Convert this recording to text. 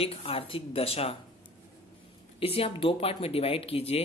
आर्थिक दशा, इसे आप दो पार्ट में डिवाइड कीजिए।